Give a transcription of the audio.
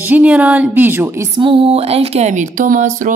جنرال بيجو اسمه الكامل توماس.